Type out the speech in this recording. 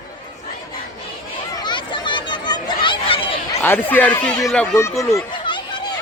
అరిసి అరిసి వీళ్ళ గొంతులు.